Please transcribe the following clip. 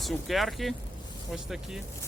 Цукерки ось такі.